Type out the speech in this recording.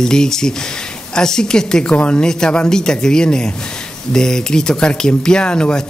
Dixie. Así que con esta bandita que viene de Cristo Karski en piano, va a